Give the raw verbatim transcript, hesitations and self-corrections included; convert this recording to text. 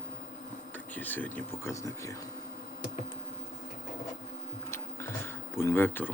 Такі сьогодні показники. По інвектору.